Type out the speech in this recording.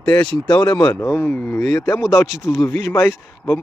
Teste então, né, mano? Eu ia até mudar o título do vídeo, mas vamos.